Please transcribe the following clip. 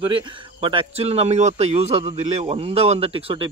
ರೀ. But actually ನಮಗೆ ಇವತ್ತು ಯೂಸ್ ಆದದ್ದು ಇಲ್ಲಿ ಒಂದೇ ಒಂದು ಟಿಕ್ಸೋ.